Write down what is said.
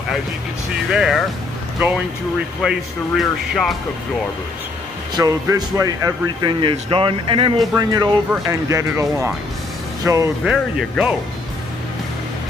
As you can see there, going to replace the rear shock absorbers. So this way everything is done, and then we'll bring it over and get it aligned. So there you go.